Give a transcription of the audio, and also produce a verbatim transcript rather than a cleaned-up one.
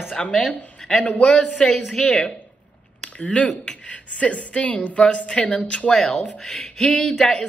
Amen. And the word says here, Luke sixteen, verse ten and twelve, he that is